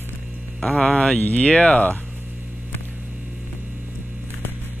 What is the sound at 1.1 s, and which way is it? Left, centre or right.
Speech, left.